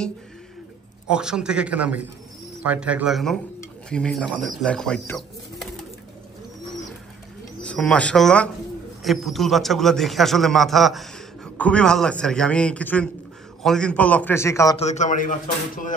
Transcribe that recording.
Auction থেকে কেনা mail, পায়ে ট্যাগ লাগানো ফিমেল আমাদের black white top. So মাশাআল্লাহ, এই পুতুল বাচ্চাগুলো দেখে আসলে মাথা খুবই ভালো লাগছে আর কি। আমি কিছুদিন অনেকদিন পর লফটে সেই কালারটা দেখলাম আর এই বাচ্চাগুলো চলে।